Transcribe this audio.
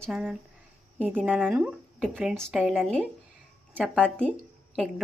Channel. ಈ ದಿನ ನಾನು ಡಿಫ್ರೆಂಟ್ ಸ್ಟೈಲಲ್ಲಿ ಚಪಾತಿ ಎಗ್.